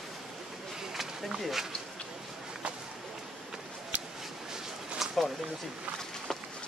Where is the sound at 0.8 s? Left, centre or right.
Centre.